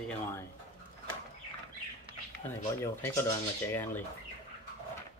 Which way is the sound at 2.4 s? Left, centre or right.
Centre.